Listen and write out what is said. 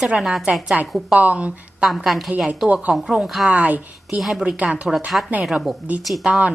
จารณาแจกจ่ายคูปอง ตามการขยายตัวของโครงข่ายที่ให้บริการโทรทัศน์ในระบบดิจิตอล